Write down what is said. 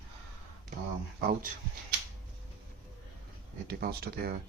Pouch. এটি পাউচটাতে।